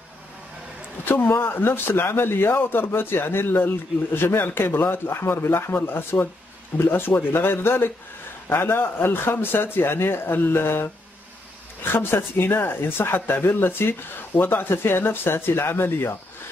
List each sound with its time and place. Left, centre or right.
1.0 s a man's voice: left